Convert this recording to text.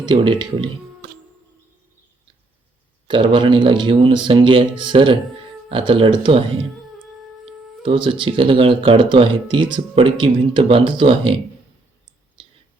तेवढे ठेवले. कारभारणीला घेऊन संग्या सर आता लढतो आहे. तोच चिखलगाळ काढतो आहे, तीच पडकी भिंत बांधतो आहे.